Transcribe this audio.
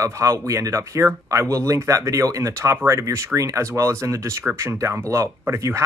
of how we ended up here. I will link that video in the top right of your screen as well as in the description down below. But if you